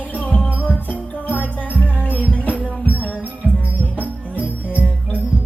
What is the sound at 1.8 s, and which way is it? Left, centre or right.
Music, left.